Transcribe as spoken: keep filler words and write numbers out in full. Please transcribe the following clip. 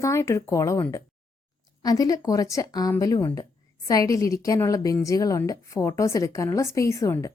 ചെറുതായിട്ടൊരു കുളമുണ്ട്. അതിൽ കുറച്ച് ആമ്പലുമുണ്ട്. സൈഡിൽ ഇരിക്കാനുള്ള ബെഞ്ചുകളുണ്ട്. ഫോട്ടോസ് എടുക്കാനുള്ള സ്പേസും ഉണ്ട്.